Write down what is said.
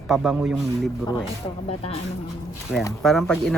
Pabango yung libro eh. Parang ito, kabataan ng ano. Ayan, parang pag